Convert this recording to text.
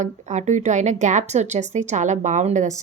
అటు ఇటు అయినా గ్యాప్స్ వచ్చేస్తాయి, చాలా బాగుండదు అసలు.